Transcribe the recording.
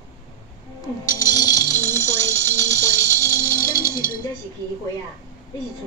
机会，机会，啥物时阵才是机会啊？你是。